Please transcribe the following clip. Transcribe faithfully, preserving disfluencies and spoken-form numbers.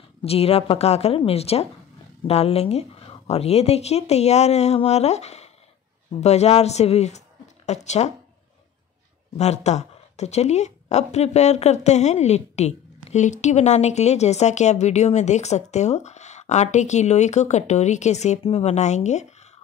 जीरा पकाकर मिर्चा डाल लेंगे। और ये देखिए तैयार है हमारा बाज़ार से भी अच्छा भरता। तो चलिए अब प्रिपेयर करते हैं लिट्टी। लिट्टी बनाने के लिए जैसा कि आप वीडियो में देख सकते हो, आटे की लोई को कटोरी के शेप में बनाएंगे।